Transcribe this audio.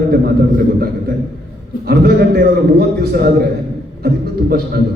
ಗಂಟೆ ಮಾತಾಡಿದ್ರೆ ಗೊತ್ತಾಗುತ್ತೆ. ಅರ್ಧ ಗಂಟೆ ಏನಾದ್ರು 30 ದಿವಸ ಆದ್ರೆ ಅದಿನ್ನೂ ತುಂಬಾ ಚೆನ್ನಾಗಿ.